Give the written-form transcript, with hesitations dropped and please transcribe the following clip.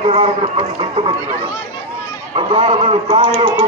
50 منٽ بچي ويندا. 50 رپئي ۾ چانهه.